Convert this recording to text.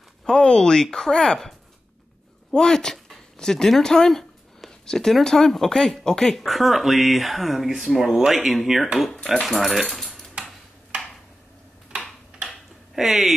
Holy crap. What? Is it dinner time? Is it dinner time? Okay, okay. Currently, let me get some more light in here. Oh, that's not it. Hey,